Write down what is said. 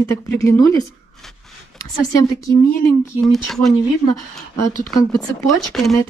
Так приглянулись. Совсем такие миленькие, ничего не видно. Тут как бы цепочка, и на этой